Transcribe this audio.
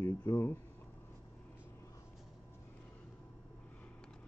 You go.